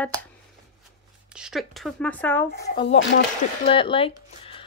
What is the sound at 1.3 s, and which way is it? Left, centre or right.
Speech, centre.